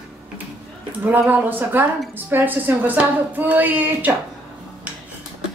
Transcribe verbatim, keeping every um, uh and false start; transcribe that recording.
Vou lavar a louça agora. Espero que vocês tenham gostado. Fui, tchau.